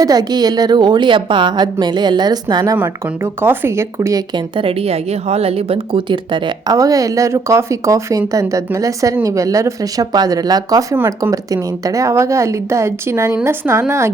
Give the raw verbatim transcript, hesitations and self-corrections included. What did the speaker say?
ಅದಾಗಿ ಎಲ್ಲರೂ ಹೋಳಿ ಹಬ್ಬ ಆದಮೇಲೆ ಎಲ್ಲರೂ ಸ್ನಾನ ಮಾಡಿಕೊಂಡು ಕಾಫಿಗೆ ಕುಡಿಯೋಕ್ಕೆ ಅಂತ ರೆಡಿಯಾಗಿ ಹಾಲಲ್ಲಿ ಬಂದು ಕೂತಿರ್ತಾರೆ. ಆವಾಗ ಎಲ್ಲರೂ ಕಾಫಿ ಕಾಫಿ ಅಂತ ಅಂದಾದ್ಮೇಲೆ, ಸರಿ ನೀವೆಲ್ಲರೂ ಫ್ರೆಶ್ ಅಪ್ ಆದ್ರಲ್ಲ, ಕಾಫಿ ಮಾಡ್ಕೊಂಬರ್ತೀನಿ ಅಂತಾಳೆ. ಆವಾಗ ಅಲ್ಲಿದ್ದ ಅಜ್ಜಿ, ನಾನು ಇನ್ನೂ ಸ್ನಾನ.